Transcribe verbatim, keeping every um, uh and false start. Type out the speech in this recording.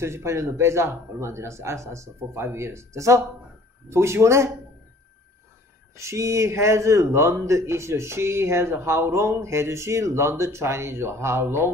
이천십팔 년은 빼자. 얼마 안 지났어. 알았어, 알았어. For five years. 됐어? 속이 시원해? She has learned it. She has how long has she learned Chinese? How long?